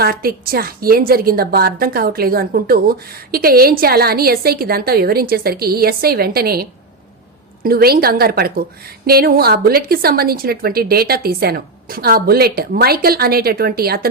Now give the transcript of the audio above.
కార్తీక్ ఏం జరిగిందబ్బా అర్థం కావట్లేదు అనుకుంటూ ఇక ఏం చేయాలా అని ఎస్ఐకి ఇదంతా వివరించేసరికి ఎస్ఐ వెంటనే, నువ్వేం కంగారు పడకు, నేను ఆ బుల్లెట్ కి సంబంధించినటువంటి డేటా తీశాను. ఆ బుల్లెట్ మైకెల్ అనేటటువంటి అతను.